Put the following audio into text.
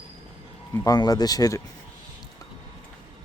বাংলাদেশের।